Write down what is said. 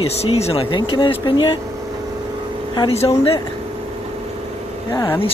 A season, I think, isn't it, it's been here? Paddy's owned it. Yeah, and he's